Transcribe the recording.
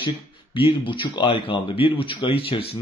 1,5 ay kaldı. 1,5 ay içerisinde.